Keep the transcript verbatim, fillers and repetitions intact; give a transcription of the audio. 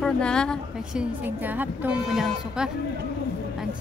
코로나 백신 희생자 합동 분향소가.